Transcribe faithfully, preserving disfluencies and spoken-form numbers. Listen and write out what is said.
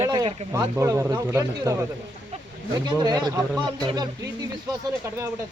ಮಾತುಗಳು ನಾವು ಕೇಳ್ತೀವಿ ನಾವು ಅದನ್ನ. ಯಾಕೆಂದ್ರೆ ಅಪ್ಪ ಅಮ್ಮನ ಮೇಲೆ ಪ್ರೀತಿ ವಿಶ್ವಾಸನೇ ಕಡಿಮೆ ಆಗ್ಬಿಟ್ಟೈತೆ.